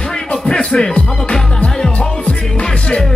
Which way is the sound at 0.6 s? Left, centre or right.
Centre.